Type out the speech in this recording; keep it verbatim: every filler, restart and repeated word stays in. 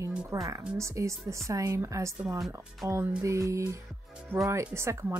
Grams is the same as the one on the right, the second one.